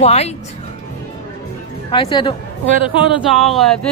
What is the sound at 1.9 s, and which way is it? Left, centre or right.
Speech, centre.